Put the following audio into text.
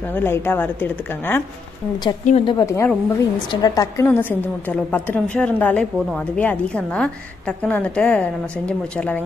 வந்து லைட்டாக வறுத்து எடுத்துக்கோங்க. இந்த சட்னி வந்து பார்த்திங்கன்னா ரொம்பவே இன்ஸ்டண்ட்டாக டக்குன்னு வந்து செஞ்சு முடிச்சிடலாம். ஒரு 10 நிமிஷம் இருந்தாலே போதும், அதுவே அதிகம் தான். டக்குன்னு வந்துட்டு நம்ம செஞ்சு முடிச்சிடலாம்.